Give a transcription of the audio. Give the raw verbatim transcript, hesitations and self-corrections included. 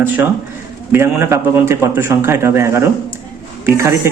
শ। বীরাঙ্গনা কাব্যগ্রন্থের পত্র সংখ্যা, এটা হবে এগারো। ভিখারি থেকে।